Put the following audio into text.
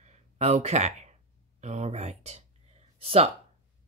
Okay. All right. So,